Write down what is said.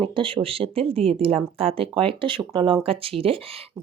একটা সর্ষের তেল দিয়ে দিলাম, তাতে কয়েকটা শুকনো লঙ্কা চিড়ে।